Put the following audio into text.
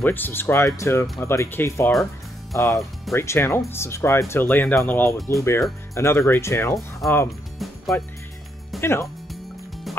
Which subscribe to my buddy KFAR, great channel. Subscribe to Laying Down the Law with Blue Bear, another great channel. But, you know,